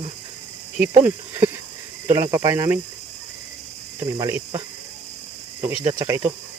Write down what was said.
Hipon. Ito na lang papain namin. Ito may maliit pa. Itong isda at saka ito.